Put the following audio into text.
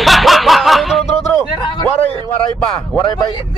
Otro, otro, otro. Waray, waray pa, waray pa.